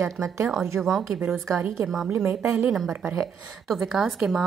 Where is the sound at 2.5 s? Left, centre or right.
Centre.